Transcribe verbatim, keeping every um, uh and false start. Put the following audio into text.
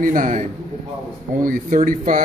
Nine. Only thirty-five.